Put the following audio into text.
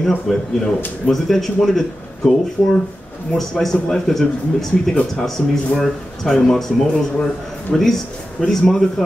Up with, you know, was it that you wanted to go for more slice of life? Because it makes me think of Tatsumi's work, Taiyo Matsumoto's work. Were these mangaka